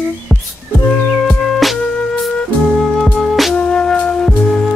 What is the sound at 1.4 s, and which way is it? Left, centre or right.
Music, centre.